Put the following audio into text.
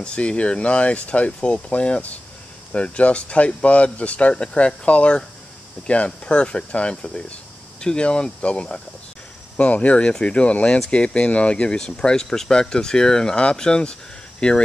See here, nice tight full plants. They're just tight bud, just starting to crack color. Again, perfect time for these. 2-gallon double knockouts. Well, here, if you're doing landscaping, I'll give you some price perspectives here and options. Here we